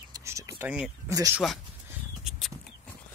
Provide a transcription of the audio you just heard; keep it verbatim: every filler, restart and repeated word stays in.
Jeszcze tutaj mi wyszła.